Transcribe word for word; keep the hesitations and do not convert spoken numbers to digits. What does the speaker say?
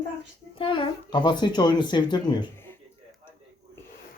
Tamam. Kafası hiç oyunu sevdirmiyor.